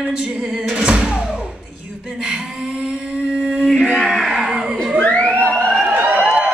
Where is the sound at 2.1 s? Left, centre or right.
Centre.